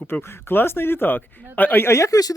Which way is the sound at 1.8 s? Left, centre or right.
Left.